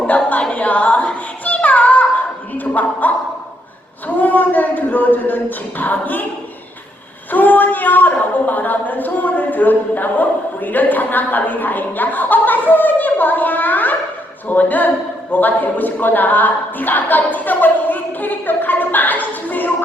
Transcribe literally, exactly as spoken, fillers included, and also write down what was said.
온단 말이야. 싫어. 이리 줘봐. 어? 소원을 들어주는 지팡이? 소원이요 라고 말하면 소원을 들어준다고? 뭐 이런 장난감이 다 있냐? 엄마 소원이 뭐야? 소원은 뭐가 되고 싶거나 네가 아까 찢어버린 캐릭터 카드 많이 주세요.